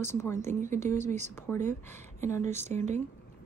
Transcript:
Most important thing you can do is be supportive and understanding.